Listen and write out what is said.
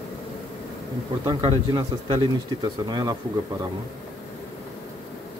Important ca regina să stea liniștită, să nu ia la fugă pe ramă.